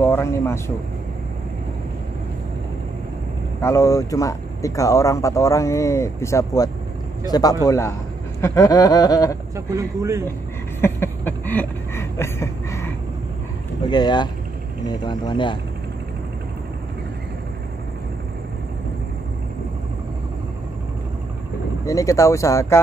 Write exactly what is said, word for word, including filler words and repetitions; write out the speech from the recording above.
Orang ini masuk. Kalau cuma tiga orang, empat orang ini bisa buat sepak bola. Bisa guling-guling. Oke ya, ini teman-teman ya. Ini kita usahakan.